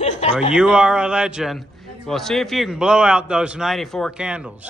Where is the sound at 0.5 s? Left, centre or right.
Centre.